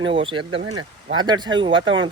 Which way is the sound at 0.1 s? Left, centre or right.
Centre.